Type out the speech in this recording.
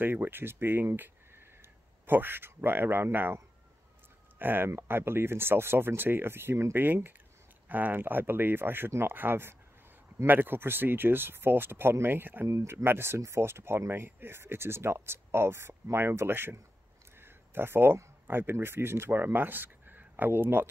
Which is being pushed right around now. I believe in self-sovereignty of the human being, and I believe I should not have medical procedures forced upon me and medicine forced upon me if it is not of my own volition. Therefore, I've been refusing to wear a mask. I will not